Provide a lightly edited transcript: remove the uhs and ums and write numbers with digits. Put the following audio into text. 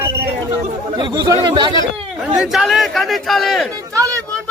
ఖండించాలి, ఖండించాలి.